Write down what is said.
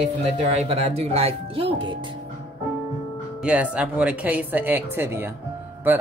From the dairy, but I do like yogurt. Yes, I brought a case of Activia, but